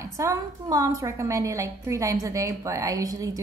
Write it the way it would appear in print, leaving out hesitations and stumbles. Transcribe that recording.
Some moms recommend it like 3 times a day, but I usually do